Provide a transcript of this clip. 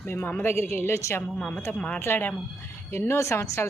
మేము మా అమ్మ దగ్గరికి వెళ్ళి వచ్చాము, మా అమ్మతో మాట్లాడాము. ఎన్నో సంవత్సరాల.